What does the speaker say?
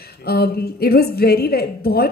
It was very, बहुत।